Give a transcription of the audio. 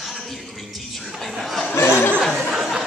Gotta be a great teacher if they love.